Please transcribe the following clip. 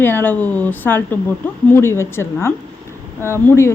அளவு சால்ட்டும் போட்டு மூடி வச்சிடலாம். மூடி.